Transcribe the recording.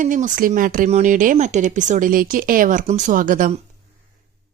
മുസ്ലിം മാട്രിമോണിയുടെ മറ്റൊരു എപ്പിസോഡിലേക്ക് ഏവർക്കും സ്വാഗതം.